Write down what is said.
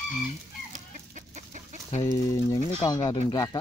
Thì những cái con gà rừng rặt.